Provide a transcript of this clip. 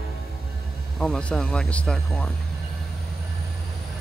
Almost sounds like a stuck horn.